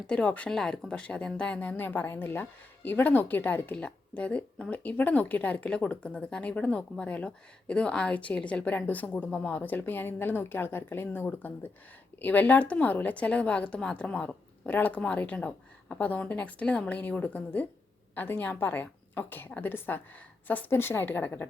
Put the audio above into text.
ഒരു ഓപ്ഷനിലായിരിക്കും. പക്ഷേ അതെന്താ എന്നൊന്നും ഞാൻ പറയുന്നില്ല. ഇവിടെ നോക്കിയിട്ടായിരിക്കില്ല, അതായത് നമ്മൾ ഇവിടെ നോക്കിയിട്ടായിരിക്കില്ല കൊടുക്കുന്നത്. കാരണം ഇവിടെ നോക്കുമ്പോൾ അറിയാലോ, ഇത് ആഴ്ചയിൽ ചിലപ്പോൾ 2 ദിവസം കൂടുമ്പോൾ മാറും. ചിലപ്പോൾ ഞാൻ ഇന്നലെ നോക്കിയ ആൾക്കാർക്കല്ല ഇന്ന് കൊടുക്കുന്നത്. ഇവ എല്ലായിടത്തും മാറില്ല, ചില ഭാഗത്ത് മാത്രം മാറും. ഒരാളൊക്കെ മാറിയിട്ടുണ്ടാവും. അപ്പോൾ അതുകൊണ്ട് നെക്സ്റ്റിൽ നമ്മൾ ഇനി കൊടുക്കുന്നത് അത് ഞാൻ പറയാം. ഓക്കെ, അതൊരു സസ്പെൻഷനായിട്ട് കിടക്കട്ടെ.